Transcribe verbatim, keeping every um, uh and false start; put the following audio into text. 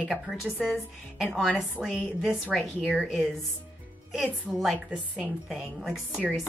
Makeup purchases. And honestly, this right here is, it's like the same thing, like seriously.